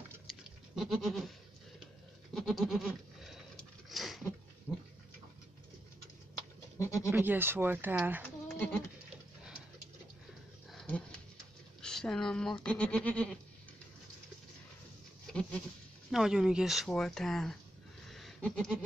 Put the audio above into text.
Ügyes voltál. Istenem, motor. Nagyon ügyes voltál.